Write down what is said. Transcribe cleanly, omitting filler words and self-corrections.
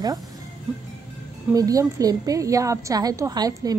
Medium flame पे, या आप चाहे तो हाई फ्लेम।